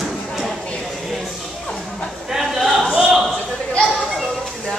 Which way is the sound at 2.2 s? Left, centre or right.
Centre.